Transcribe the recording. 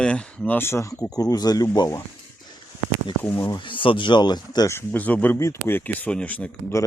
Наша кукуруза Любава, яку ми саджали теж без обробітку, як і соняшник. До